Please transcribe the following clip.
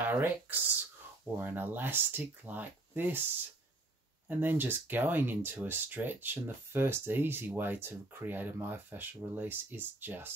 TRX or an elastic like this, and then just going into a stretch. And the first easy way to create a myofascial release is just